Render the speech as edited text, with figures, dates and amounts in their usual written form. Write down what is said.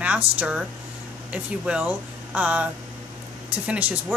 Master, if you will, to finish his work.